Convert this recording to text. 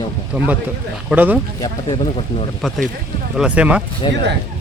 90. ಕೊಡೋದು? 75 ಬಂದು ಕೊಡ್ತೀನಿ ನೋಡಿ. 75. ಎಲ್ಲ ಸೇಮಾ?